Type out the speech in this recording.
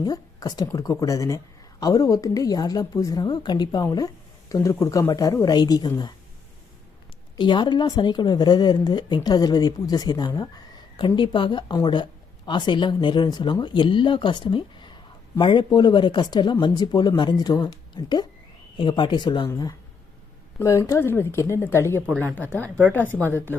கஷ்டம் கொடுக்கக்கூடாதுன்னு அவரும் ஒத்துண்டு யாரெல்லாம் பூஜைறாங்களோ கண்டிப்பாக அவங்கள தொந்தரவு கொடுக்க மாட்டார். ஒரு ஐதீகங்க. யாரெல்லாம் சனிக்கிழமை விரதம் இருந்து வெங்கடாஜலபதி பூஜை செய்தாங்கன்னா கண்டிப்பாக அவங்களோட ஆசையெல்லாம் நிறைவேறுன்னு சொல்லுவாங்க. எல்லா கஷ்டமே மழை போல் வர கஷ்டம்லாம் மஞ்சு போல் மறைஞ்சிடும் எங்கள் பாட்டி சொல்லுவாங்க. நம்ம வெங்கடாஜலபதிக்கு என்னென்ன தளிகை போடலான்னு பார்த்தா, புரட்டாசி மாதத்தில்.